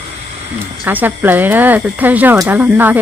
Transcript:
Cá sắp lời đó, thơ rồi đó là nó.